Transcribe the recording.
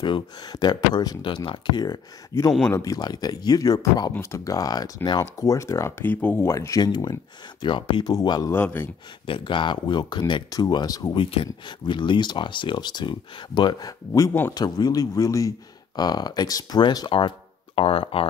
through. That person does not care. You don't want to be like that. Give your problems to God. Now, of course, there are people who are genuine. There are people who are loving that God will connect to us, who we can release ourselves to. But we want to really, really express our